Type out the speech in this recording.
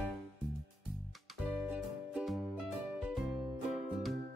(no speech)